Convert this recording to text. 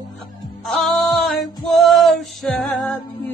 I worship.